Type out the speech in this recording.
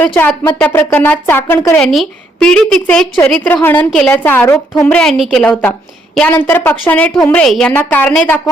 आत्महत्या प्रकरणात चाकणकर यांनी पीडितेचे चरित्र हनन केल्याचा आरोप ठोंबरे यांनी केला होता. यानंतर पक्षाने ठोंबरे यांना कारणे दाखवा.